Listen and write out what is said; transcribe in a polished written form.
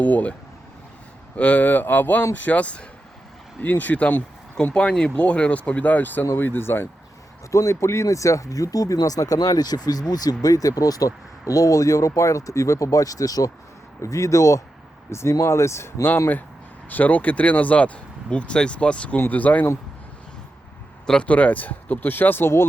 Ловоли. А вам зараз інші там компанії, блогери розповідають, що це новий дизайн. Хто не поліниться, в Ютубі в нас на каналі чи в Фейсбуці вбийте просто Lovol Європарт, і ви побачите, що відео знімались нами ще роки 3 назад. Був цей з пластиковим дизайном тракторець. Тобто зараз Ловоли.